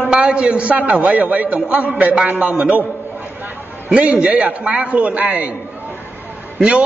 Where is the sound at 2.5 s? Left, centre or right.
Right.